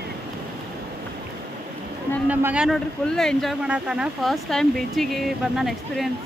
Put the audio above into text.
ನನ್ನ ಮಗ ನೋಡ್ರಿ ಫುಲ್ ಎಂಜಾಯ್ ಮಾಡತ್ತಾನ. ಫಸ್ಟ್ ಟೈಮ್ ಬೀಚಿಗೆ ಬಂದಾನ ಎಕ್ಸ್ಪೀರಿಯನ್ಸ್.